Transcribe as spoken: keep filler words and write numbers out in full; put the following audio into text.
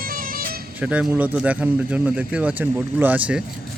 সেটাই মূলত দেখানোর জন্য। দেখতেই পাচ্ছেন বোটগুলো আছে।